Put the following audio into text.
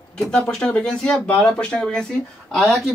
कितना पोस्ट का वैकेंसी है? 12 पोस्ट का वैकेंसी। आया की।